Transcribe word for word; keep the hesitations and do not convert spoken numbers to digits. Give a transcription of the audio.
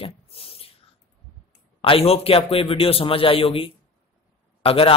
है, I hope कि आपको ये वीडियो समझ आई होगी। अगर।